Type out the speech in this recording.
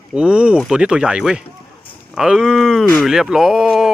โอ้ตัวนี้ตัวใหญ่เว้ย เออเรียบร้อ